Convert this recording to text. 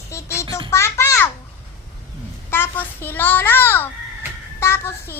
Si Tito Papaw. Tapos si Lolo. Tapos si